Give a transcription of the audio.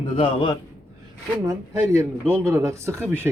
Daha var. Bunun her yerini doldurarak sıkı bir şekilde.